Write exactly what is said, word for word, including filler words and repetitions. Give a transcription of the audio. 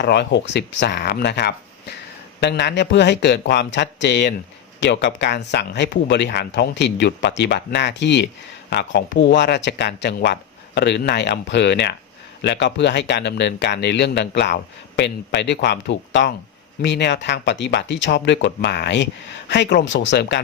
ร้อยหกสิบสาม นะครับ ดังนั้นเนี่ยเพื่อให้เกิดความชัดเจนเกี่ยวกับการสั่งให้ผู้บริหารท้องถิ่นหยุดปฏิบัติหน้าที่ของผู้ว่าราชการจังหวัดหรือนายอำเภอเนี่ยและก็เพื่อให้การดำเนินการในเรื่องดังกล่าวเป็นไปด้วยความถูกต้องมีแนวทางปฏิบัติที่ชอบด้วยกฎหมายให้กรมส่งเสริมการ